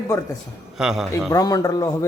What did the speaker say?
ಬರುತ್ತೆ ಸರ್. ಹಾಂ ಹಾಂ ಈಗ ಬ್ರಾಹ್ಮಣರಲ್ಲೂ.